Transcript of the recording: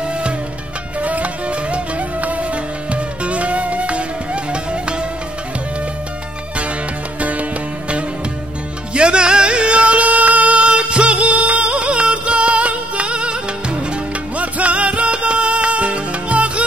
Yemen yolu çukurdandır, matarama.